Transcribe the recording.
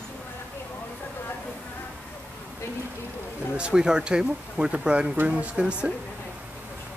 And the sweetheart table where the bride and groom is going to sit.